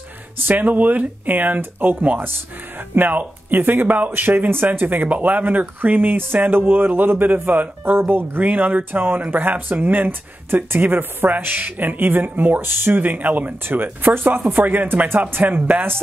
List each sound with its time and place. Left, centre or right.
0.5 s speech: right
3.0 s speech: right